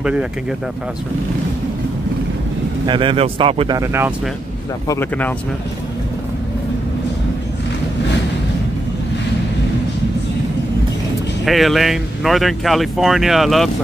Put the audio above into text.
That can get that password. And then they'll stop with that announcement, that public announcement. Hey Elaine, Northern California loves